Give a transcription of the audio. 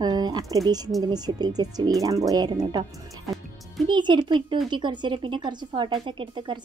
അപ്രതീക്ഷിത നിമിഷത്തിൽ ജസ്റ്റ് വീഴാൻ പോയായിരുന്നു കേട്ടോ. പിന്നെ ഈ ചെരുപ്പ് ഇട്ട് നോക്കി കുറച്ച് നേരം, പിന്നെ കുറച്ച് ഫോട്ടോസൊക്കെ എടുത്ത് കുറച്ച്.